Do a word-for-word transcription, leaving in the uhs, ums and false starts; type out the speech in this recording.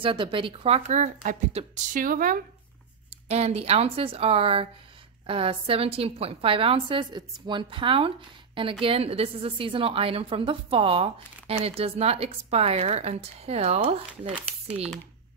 These are the Betty Crocker. I picked up two of them, and the ounces are uh, seventeen point five ounces. It's one pound. And again, this is a seasonal item from the fall, and it does not expire until, let's see.